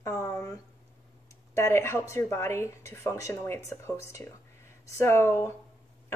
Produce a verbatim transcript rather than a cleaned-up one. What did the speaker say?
Um, that it helps your body to function the way it's supposed to. So.